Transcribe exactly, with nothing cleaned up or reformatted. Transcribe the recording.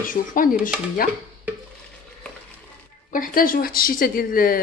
شوفوا نديرو شوية. كنحتاج واحد الشيته ديال.